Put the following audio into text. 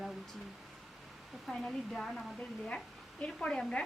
উচিত। তো ফাইনালি ডান আমাদের লেয়ার। এরপরে আমরা